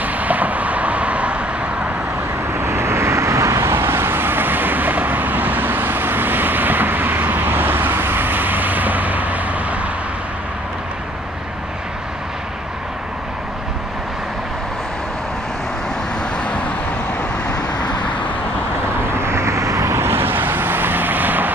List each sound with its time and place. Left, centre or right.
0.0 s vehicle: right
2.6 s vehicle: right
3.7 s vehicle: right
19.1 s vehicle: right